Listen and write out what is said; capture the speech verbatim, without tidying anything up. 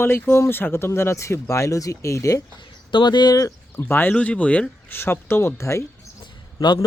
আলাইকুম, স্বাগতম জানাচ্ছি বায়োলজি এইডে। তোমাদের বায়োলজি বইয়ের সপ্তম অধ্যায় নগ্ন।